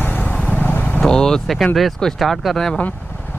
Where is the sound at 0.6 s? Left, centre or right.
Left.